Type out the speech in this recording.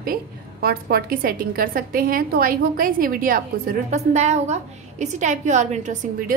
पे हॉटस्पॉट की सेटिंग कर सकते हैं। तो I hope guys ये वीडियो आपको ज़रूर पसंद आया होगा। इसी टाइप की और भी इंटरेस्टिंग वीडियो।